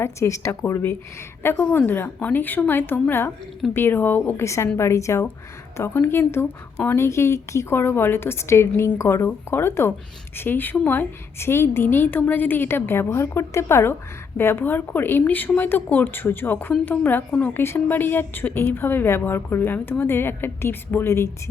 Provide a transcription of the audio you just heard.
চেষ্টা করবে। দেখো বন্ধুরা, অনেক সময় তোমরা বের হও, ওকেশান বাড়ি যাও, তখন কিন্তু অনেকেই কী করো বলো তো, স্ট্রেটনিং করো তো। সেই সময় সেই দিনেই তোমরা যদি এটা ব্যবহার করতে পারো, ব্যবহার করে এমনি সময় তো করছো, যখন তোমরা কোনো ওকেশান বাড়ি যাচ্ছ এইভাবে ব্যবহার করবে। আমি তোমাদের একটা টিপস বলে দিচ্ছি।